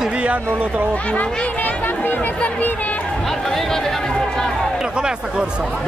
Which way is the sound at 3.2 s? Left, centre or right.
Centre.